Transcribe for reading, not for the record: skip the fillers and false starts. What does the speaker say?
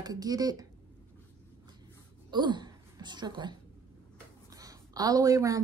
I could get it. Oh, I'm struggling. All the way around.